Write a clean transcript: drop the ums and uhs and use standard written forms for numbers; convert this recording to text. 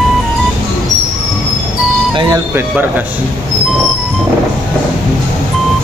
Ay, Alfred Vargas.